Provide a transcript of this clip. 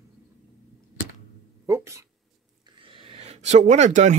Oops. So what I've done